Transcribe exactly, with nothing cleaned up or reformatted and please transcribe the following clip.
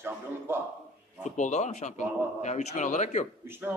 Şampiyonluk var. Futbolda var mı şampiyonluk? Var, var, var. Yani üçmen olarak yok. Üçmen.